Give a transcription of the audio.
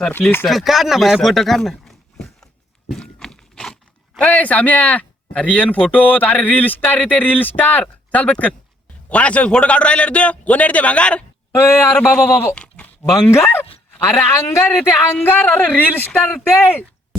Sir, please sir. काढ ना भाई, फोटो काढ ना. ए साम्या, अरे येन फोटो, अरे रील स्टार येते, रील स्टार. चाल पटकन. कोणाचा फोटो काढून राहिले रे ते? कोण आहे रे ते भंगार? ए, अरे बाबा बाबा, भंगार? अरे अंगार येते, अंगार. अरे रील स्टार ते.